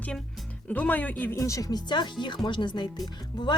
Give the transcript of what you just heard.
Думаю, і в інших місцях їх можна знайти. Буває.